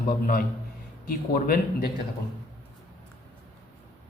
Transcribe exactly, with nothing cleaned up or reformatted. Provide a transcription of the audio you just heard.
সম্ভব নয়। কি করবেন দেখতে থাকুন।